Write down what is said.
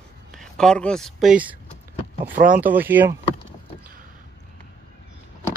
Cargo space up front over here.